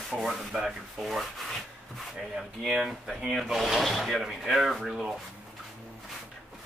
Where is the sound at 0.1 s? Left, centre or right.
Centre.